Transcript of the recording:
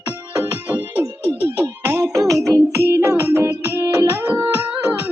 এতদিন ছিলাম একলা।